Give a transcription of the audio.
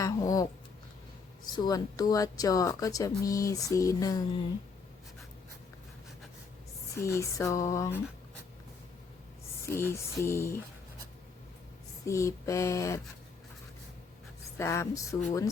6 ส่วนตัวเจาะก็จะมี 41 42 44 48 30